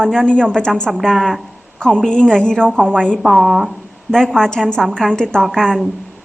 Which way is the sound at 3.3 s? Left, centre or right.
Centre.